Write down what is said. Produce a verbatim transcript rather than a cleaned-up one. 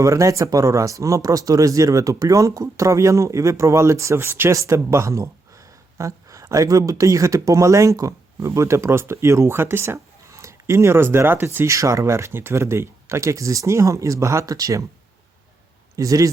Повернеться пару раз, воно просто розірве ту пленку трав'яну, і ви провалитеся в чисте багно. Так? А як ви будете їхати помаленьку, ви будете просто і рухатися, і не роздирати цей шар верхній твердий, так як зі снігом і з багато чим. І з.